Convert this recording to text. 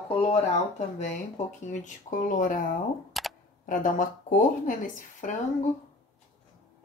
Coloral também, um pouquinho de coloral, para dar uma cor, né, nesse frango.